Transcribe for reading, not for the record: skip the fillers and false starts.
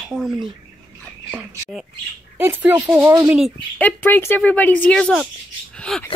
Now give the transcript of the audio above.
Harmony. It's Feel for Harmony. It breaks everybody's ears up.